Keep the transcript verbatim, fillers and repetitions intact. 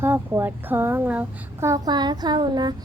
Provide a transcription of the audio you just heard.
คอขวดของเราคอควายเข้านา